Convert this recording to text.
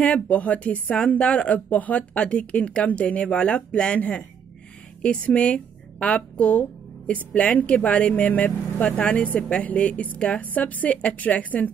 है। बहुत ही शानदार और बहुत अधिक इनकम देने वाला प्लान है। इसमें आपको इस प्लान के बारे में मैं बताने से पहले इसका सबसे अट्रैक्शन।